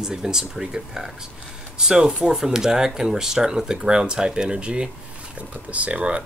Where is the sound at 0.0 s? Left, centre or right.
Centre.